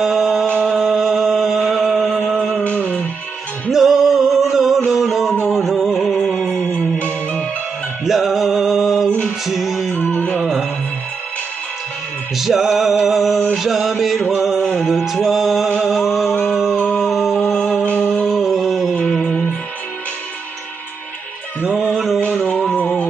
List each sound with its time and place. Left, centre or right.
0.0 s a sound: centre
0.7 s music: centre
2.6 s music: left
3.7 s music: centre
6.7 s music: left
8.0 s music: centre
12.4 s music: centre
13.6 s mantra: centre
14.3 s music: centre
14.6 s music: centre
18.3 s a sound: centre
19.0 s music: centre
21.9 s a sound: centre
22.4 s music: left